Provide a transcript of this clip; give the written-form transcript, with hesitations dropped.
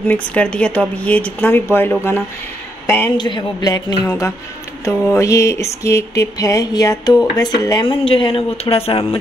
Mix कर दिया तो अब ये जितना भी बॉयल होगा ना, पैन जो है वो ब्लैक नहीं होगा। तो ये इसकी एक टिप है। या तो वैसे लेमन जो है ना वो थोड़ा सा।